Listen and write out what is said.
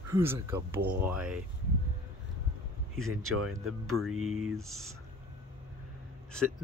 Who's a good boy? He's enjoying the breeze. Sitting